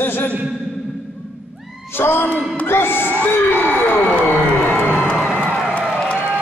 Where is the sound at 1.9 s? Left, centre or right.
Left.